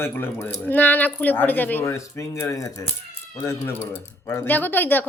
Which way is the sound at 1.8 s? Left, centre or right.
Left.